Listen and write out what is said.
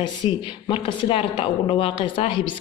C. Marka sidaa rabtaa ugu dhawaaqaysaa.